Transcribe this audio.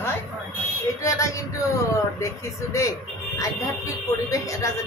হয়, এইটো এটা কিন্তু দেখিছোঁ দেই, আধ্যাত্মিক পৰিৱেশ এটা।